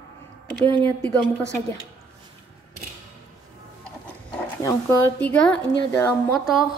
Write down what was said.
Tapi hanya 3 muka saja. Yang ketiga, ini adalah motor.